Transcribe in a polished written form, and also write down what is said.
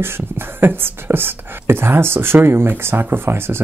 It's just, it has, sure you make sacrifices.